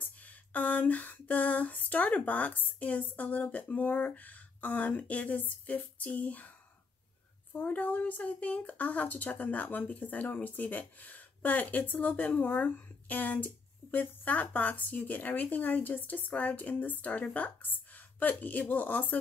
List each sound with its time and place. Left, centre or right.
0.0 s a sound: left
3.5 s speech: left
7.5 s speech: left